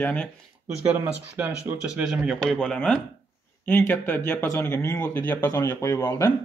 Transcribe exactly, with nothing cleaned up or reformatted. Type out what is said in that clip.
Ya'ni o'zgarmas kuchlanishni o'lchash rejimiga qo'yib olaman. Eng katta diapazoniga, ming voltli diapazoniga qo'yib oldim.